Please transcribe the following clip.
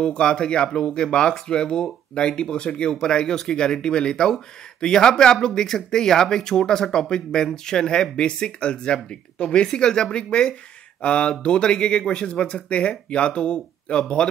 को कहा था कि आप लोगों के मार्क्स जो है वो 90% के ऊपर आएंगे, उसकी गारंटी मैं लेता हूँ। तो यहाँ पे आप लोग देख सकते हैं, यहाँ पे एक छोटा सा टॉपिक मेंशन है बेसिक अलजेब्रिक। तो बेसिक अलजेब्रिक में दो तरीके के क्वेश्चंस बन सकते हैं, या तो बहुत।